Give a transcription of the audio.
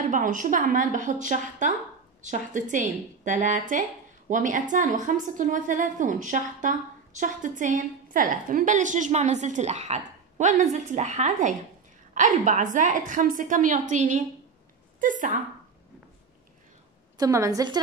40 شو بعمل؟ بحط شحطة، شحطتين، 3، و235 شحطة، شحطتين، 3. بنبلش نجمع منزلة الأحاد. وين منزلة الأحاد؟ هي 4 زائد 5 كم يعطيني؟ 9. ثم منزلة.